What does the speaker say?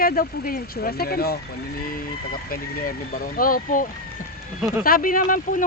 Kaya daw po ganyan itsura. Second, Ano, ni tagapakinig ni Ernie Baron. Opo. Sabi naman po nung